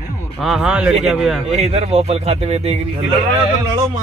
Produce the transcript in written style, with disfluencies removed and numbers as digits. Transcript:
हाँ हाँ लड़कियां भी हैं। ये इधर वॉफल खाते हुए देख रही है। लड़ो।